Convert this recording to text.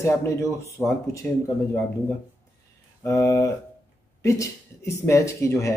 आपने जो सवाल पूछे उनका मैं जवाब दूंगा। पिच इस मैच की जो है।